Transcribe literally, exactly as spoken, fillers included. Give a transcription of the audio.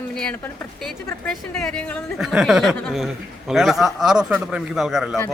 കമ്പനിയാണ്. അപ്പം പ്രത്യേകിച്ച് പ്രിപ്പറേഷന്റെ കാര്യങ്ങളൊന്നും നമുക്കില്ല. ഞങ്ങൾ ആ- ആറ് വർഷമായിട്ട് പ്രേമിക്കുന്ന ആൾക്കാരല്ല. അപ്പൊ.